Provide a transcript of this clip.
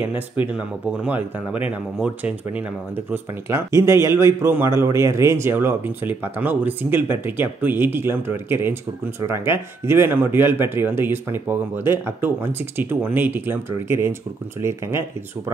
என்ன ஸ்பீடு நம்ம போகணுமோ அதுக்கு தகுந்த மாதிரி நம்ம மோட் சேஞ்ச் பண்ணி நம்ம வந்து க்ரூஸ் பண்ணிக்கலாம். இந்த LY Pro மாடலோடைய range எவ்வளோ அப்படின்னு சொல்லி பார்த்தோம்னா ஒரு சிங்கிள் பேட்டரிக்கு up to 80 kilometre வரைக்கும் ரேஞ்ச் கொடுக்குன்னு சொல்கிறாங்க. இதுவே நம்ம டியூவல் பேட்டரி வந்து யூஸ் பண்ணி போகும்போது up to 160 to 180 kilometre வரைக்கும் ரேஞ்ச் கொடுக்குன்னு சொல்லியிருக்காங்க. இது சூப்பரான.